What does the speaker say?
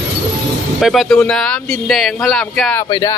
ไปประตูน้ำดินแดงพระราม9ไปได้